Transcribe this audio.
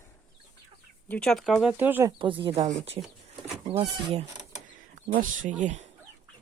Дівчатка, ви теж поз'їдали чи у вас є? У вас ще є.